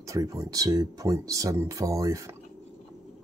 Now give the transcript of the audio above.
3.2, 0.75.